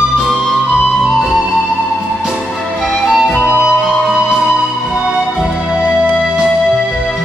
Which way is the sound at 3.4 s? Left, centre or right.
Right.